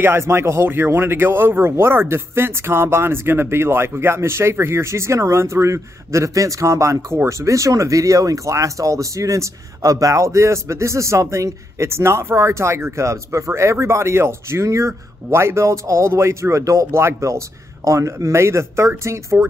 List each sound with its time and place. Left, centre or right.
0.0 s speech: right